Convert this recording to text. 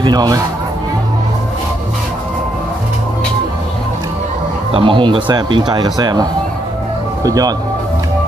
พี่น้องเลย ตำมะฮุ่งก็แซ่บปิ้งไก่ก็แซ่บนะ สุดยอด